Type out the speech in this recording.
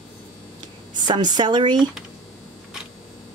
Some celery.